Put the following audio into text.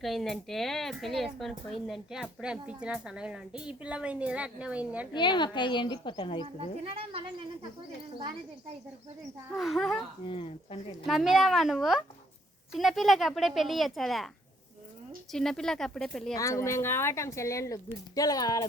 పోయిందంటే పెళ్లి చేసుకొని పోయిందంటే అప్పుడే పంపించిన సనగలు అంటే ఈ పిల్ల పోయింది కదా అట్నే పోయింది అంటే. ఏమక్క ఎండిపోతున్నా ఇప్పుడు? నమ్మినావా నువ్వు? చిన్నపిల్లకి అప్పుడే పెళ్ళి చేచ్చదా? చిన్నపిల్లకి అప్పుడే పెళ్ళి చేచ్చదా? మేము కావటం చెల్లెళ్ళు బిడ్డలు కావాలి.